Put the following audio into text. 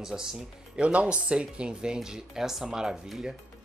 Assim. Eu não sei quem vende essa maravilha.